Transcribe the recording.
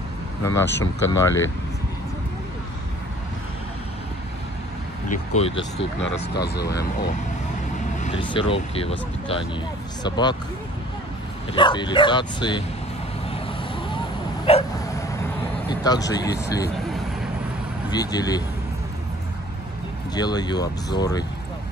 На нашем канале легко и доступно рассказываем о дрессировке и воспитании собак, реабилитации. И также, если видели, делаю обзоры.